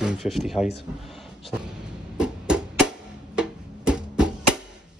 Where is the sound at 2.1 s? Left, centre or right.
Centre.